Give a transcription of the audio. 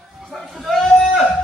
30초 전!